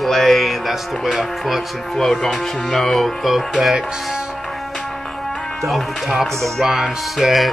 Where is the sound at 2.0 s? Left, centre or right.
Centre.